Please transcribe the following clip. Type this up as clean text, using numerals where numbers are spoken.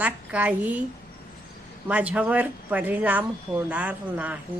काही माझ्यावर परिणाम होणार नाही.